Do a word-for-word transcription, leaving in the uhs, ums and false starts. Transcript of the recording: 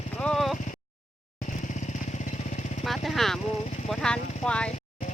โอ้ มาแต่หาโมงบ่ทันควาย.